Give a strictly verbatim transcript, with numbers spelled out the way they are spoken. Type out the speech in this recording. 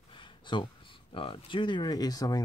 So, uh, Judy Ray is something.